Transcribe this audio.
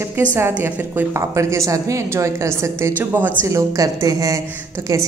के साथ या फिर कोई पापड़ के साथ भी एंजॉय कर सकते हैं, जो बहुत से लोग करते हैं। तो कैसी